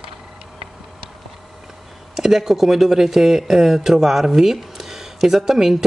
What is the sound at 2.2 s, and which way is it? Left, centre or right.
Speech, centre.